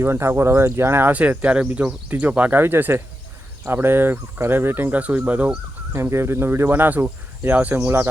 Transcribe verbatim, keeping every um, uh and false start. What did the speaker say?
જીવન ઠાકોર હવે જ્યાં આવશે ત્યારે બીજો ત્રીજો ભાગ આવી જશે. આપણે ઘરે વેટિંગ કરશું, એ બધો એમ કે એવી રીતનો વિડીયો બનાવશું. એ આવશે મુલાકાત.